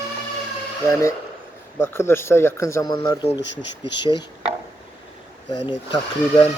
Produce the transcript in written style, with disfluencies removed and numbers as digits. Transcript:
Yani bakılırsa yakın zamanlarda oluşmuş bir şey. Yani takriben.